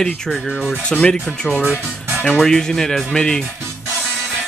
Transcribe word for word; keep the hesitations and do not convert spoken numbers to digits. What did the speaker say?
MIDI trigger, or it's a MIDI controller, and we're using it as MIDI.